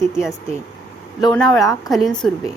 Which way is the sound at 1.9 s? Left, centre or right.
Centre.